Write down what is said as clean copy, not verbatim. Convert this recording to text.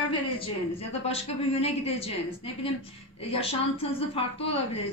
Vereceğiniz ya da başka bir yöne gideceğiniz, ne bileyim yaşantınızın farklı olabileceği.